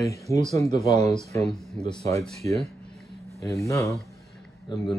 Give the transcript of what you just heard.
I loosened the valance from the sides here, and now I'm gonna